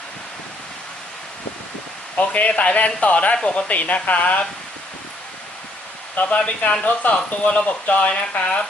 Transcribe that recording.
โอเค สายแลนต่อได้ปกตินะครับ ต่อไปเป็นการทดสอบตัวระบบจอยนะครับ